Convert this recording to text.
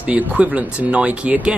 The equivalent to Nike again.